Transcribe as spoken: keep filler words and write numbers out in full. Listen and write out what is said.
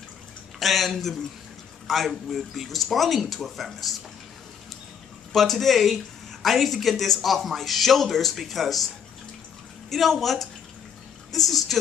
And I would be responding to a feminist. But today, I need to get this off my shoulders because, you know what? This is just